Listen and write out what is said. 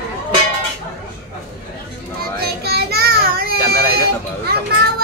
Rồi. Chanh ở đây rất là bự không?